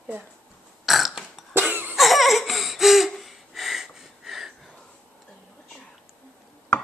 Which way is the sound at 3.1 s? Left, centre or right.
Centre.